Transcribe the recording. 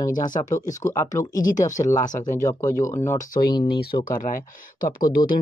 जहाँ से आप लोग इसको आप लोग इजी तरफ से ला सकते हैं। जो आपको जो not showing नहीं शो कर रहा है तो आपको 2-3।